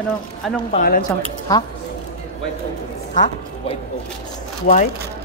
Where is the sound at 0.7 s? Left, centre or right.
Left.